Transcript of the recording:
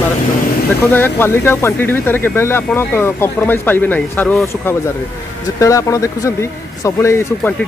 1200 ଟଙ୍କା। ଦେଖନ୍ତୁ ଆଜ୍ଞା, କ୍ୱାଲିଟି ଆଉ କ୍ୱାଣ୍ଟିଟି ଭିତରେ କେବେ ହେଲେ ଆପଣ କମ୍ପ୍ରମାଇଜ୍ ପାଇବେ ନାହିଁ ସାରୁ ଶୁଖୁଆ ବଜାରରେ। ଯେତେବେଳେ ଆପଣ ଦେଖୁଛନ୍ତି, ସବୁବେଳେ ଏଇସବୁ କ୍ୱାଣ୍ଟିଟି।